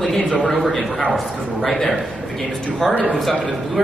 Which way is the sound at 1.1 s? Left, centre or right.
Centre.